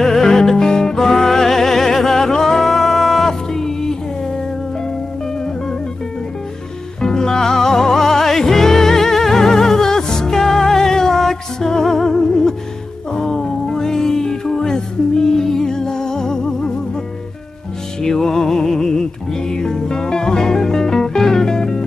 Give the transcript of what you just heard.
By that lofty hill. Now I hear the skylark song. Oh, wait with me, love. She won't be long.